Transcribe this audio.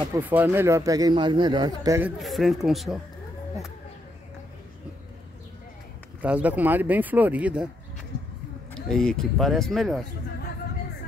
Por fora é melhor, pega a imagem melhor, que pega de frente com o sol. Casa da comadre bem florida. Aí aqui parece melhor.